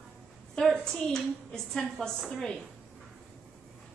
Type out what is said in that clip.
13 is 10 plus 3.